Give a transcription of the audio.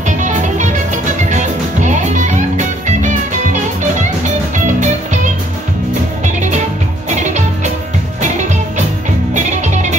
(no speech)